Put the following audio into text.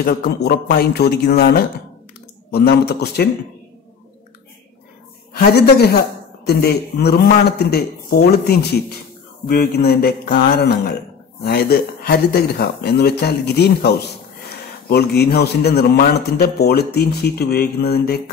പരീക്ഷകൾക്കും ഉറപ്പായും ചോദിക്കുന്നതാണ്. ഒന്നാമത്തെ ക്വസ്റ്റ്യൻ, ഹരിതഗൃഹത്തിന്റെ നിർമ്മാണത്തിന്റെ പോളിത്തീൻ ഷീറ്റ് ഉപയോഗിക്കുന്നതിന്റെ കാരണങ്ങൾ. അതായത് ഹരിതഗൃഹം എന്ന് വെച്ചാൽ ഗ്രീൻ ഹൗസ്. അപ്പോൾ ഗ്രീൻ ഹൗസിന്റെ നിർമ്മാണത്തിന്റെ പോളിത്തീൻ ഷീറ്റ് ഉപയോഗിക്കുന്നതിന്റെ